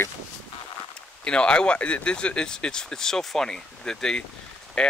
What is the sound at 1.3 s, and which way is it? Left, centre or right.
Speech, centre.